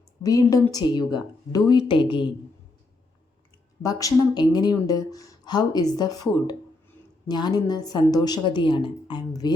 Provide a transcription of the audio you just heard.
വീണ്ടും ചെയ്യുക. Do it again. ഭക്ഷണം എങ്ങനെയുണ്ട്? How is the food? ഞാനിന്ന് സന്തോഷവതിയാണ്. I am very.